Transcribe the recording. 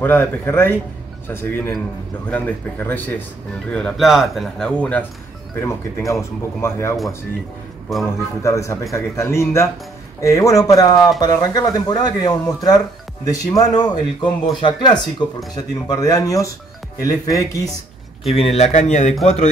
Temporada de pejerrey, ya se vienen los grandes pejerreyes en el Río de la Plata, en las lagunas. Esperemos que tengamos un poco más de agua así podamos disfrutar de esa pesca que es tan linda. Bueno, para arrancar la temporada queríamos mostrar de Shimano el combo ya clásico, porque ya tiene un par de años, el FX, que viene en la caña de 4.